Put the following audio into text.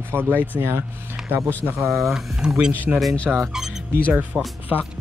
Fog lights niya. Tapos naka winch na rin siya. These are